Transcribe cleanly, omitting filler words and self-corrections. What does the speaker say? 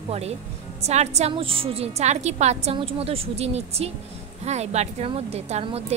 পরে 4 চামচ সুজি, 4 কি 5 চামচ মতো সুজি নিচ্ছি। হ্যাঁ, এই বাটিটার মধ্যে, তার মধ্যে।